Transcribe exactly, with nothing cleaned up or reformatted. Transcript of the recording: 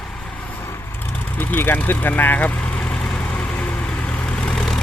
วิธีการขึ้นคันนาครับ